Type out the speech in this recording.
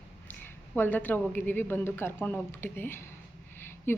ಹೊಲ್ದತ್ರ ಹೋಗಿದ್ದೀವಿ, ಬಂದು ಕರ್ಕೊಂಡು ಹೋಗ್ಬಿಟ್ಟಿದೆ.